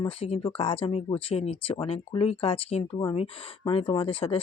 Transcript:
সমস্ত কিন্তু কাজ আমি গুছিয়ে নিচ্ছি। অনেকগুলোই কাজ কিন্তু আমি মানে তোমাদের সাথে।